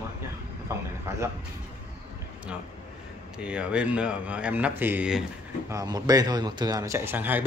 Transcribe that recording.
Nhá. Phòng này khá rộng. Đó. Thì ở bên em nắp thì một bên thôi, mà thực ra nó chạy sang hai.